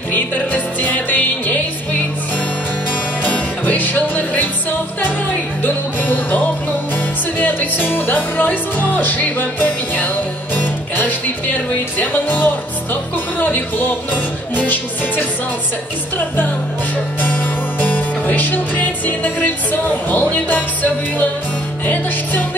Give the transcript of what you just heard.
Приторности этой не избыть. Вышел на крыльцо второй, дунул, плюнул, топнул, свет и тьму, добро и зло живо поменял. Каждый первый демон-лорд стопку крови хлопнул, мучился, терзался и страдал. Вышел третий на крыльцо, мол, не так все было, это ж темный.